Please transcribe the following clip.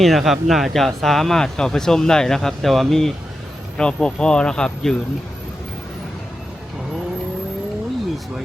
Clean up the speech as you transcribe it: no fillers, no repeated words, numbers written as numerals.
นี่นะครับน่าจะสามารถเข้าไปชมได้นะครับ แต่ว่ามีรปภนะครับยืน โอ้ยสวย